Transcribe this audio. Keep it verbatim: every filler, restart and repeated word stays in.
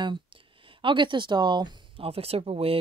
Um, I'll get this doll. I'll fix her up a wig.